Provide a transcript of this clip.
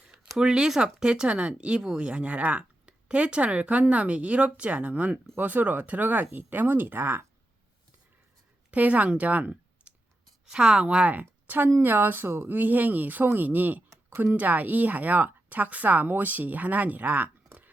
분리섭 대천은 이부연야라. 대천을 건너미 이롭지 않으면 못으로 들어가기 때문이다. 대상전 상활 천여수 위행이 송이니 군자 이하여 작사 모시 하나니라.